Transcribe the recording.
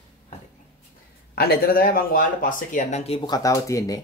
හරි. අන්න එතන තමයි මම ඔයාලට පස්සේ කියන්නම් කියපු කතාව තියෙන්නේ.